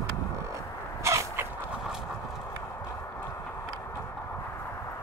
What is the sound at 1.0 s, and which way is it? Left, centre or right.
Crow, right.